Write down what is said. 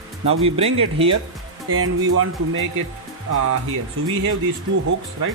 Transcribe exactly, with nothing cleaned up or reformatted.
Now we bring it here and we want to make it uh, here. So we have these two hooks, right?